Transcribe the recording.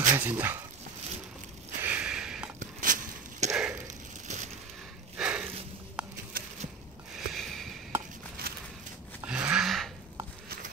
가야 된다.